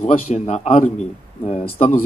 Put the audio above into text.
Właśnie na armii Stanów.